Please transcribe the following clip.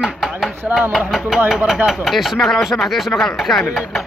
وعليكم السلام ورحمة الله وبركاته. اسمك لو سمحت، اسمك الكامل.